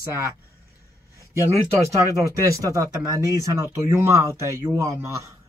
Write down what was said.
Ja nyt olisi tarkoitus testata tämä niin sanottu jumalten juoma.